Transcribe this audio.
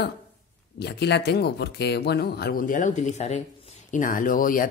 Y aquí la tengo porque, bueno, algún día la utilizaré. Y nada, luego ya.